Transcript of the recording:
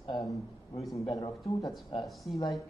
We're using Bedrock 2, that's Sea Lake.